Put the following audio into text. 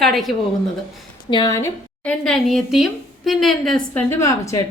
കടയ്ക്ക് പോകുന്നത്. ഞാനും എന്റെ അനിയത്തിയും പിന്നെ എന്റെ ഹസ്ബൻഡ് ബാബുച്ചേട്ടൻ.